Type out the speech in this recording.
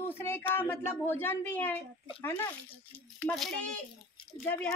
दूसरे का मतलब भोजन भी है ना। मकड़ी जब यहाँ।